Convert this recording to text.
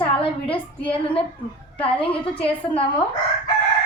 చాలా videos తీయాలనే planning అయితే చేస్తున్నాము.